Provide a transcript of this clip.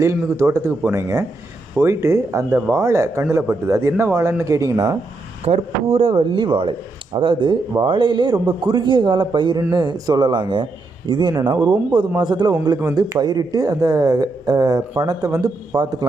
எழில்மிகு தோட்டத்துக்கு போனேங்க. போயிட்டு அந்த வாழை கண்ணில் பட்டுது. அது என்ன வாழைன்னு கேட்டிங்கன்னா கற்பூரவள்ளி வாழை. அதாவது வாழையிலே ரொம்ப குறுகிய கால பயிருன்னு சொல்லலாங்க. இது என்னென்னா ஒரு 9 மாதத்தில் உங்களுக்கு வந்து பயிரிட்டு அந்த பணத்தை வந்து பார்த்துக்கலாம்.